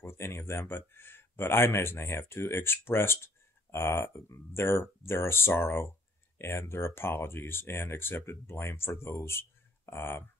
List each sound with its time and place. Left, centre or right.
0.0 s speech: left